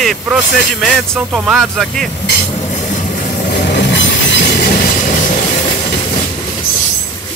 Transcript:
Procedimentos são tomados aqui.